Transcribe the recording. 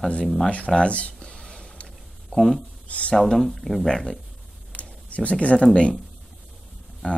Fazer mais frases com seldom e rarely. Se você quiser também.